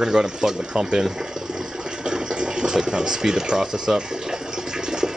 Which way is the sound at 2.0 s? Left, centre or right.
Right.